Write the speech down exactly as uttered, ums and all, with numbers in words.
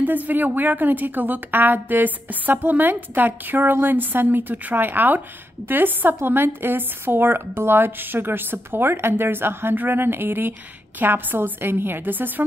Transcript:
In this video, we are going to take a look at this supplement that Curalin sent me to try out. This supplement is for blood sugar support, and there's one hundred eighty capsules in here. This is from